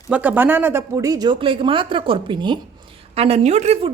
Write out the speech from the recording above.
ಬೊಕ್ಕ ಬನಾನದ ಪುಡಿ ಜೋಕ್ಲೆಗ್ ಮಾತ್ರ ಕೊರ್ಪಿನಿ. ಅಂಡ ನ್ಯೂಟ್ರಿ ಫುಡ್.